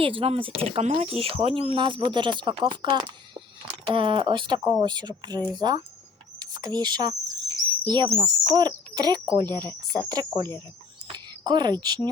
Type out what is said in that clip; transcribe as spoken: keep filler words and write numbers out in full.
З вами Зефірка Мелоді. І сьогодні у нас буде розпаковка е, ось такого сюрприза сквіша. Є в нас кор... три кольори. Це три кольори. Коричневий.